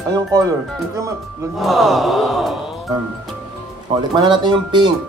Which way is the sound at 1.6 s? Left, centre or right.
Centre.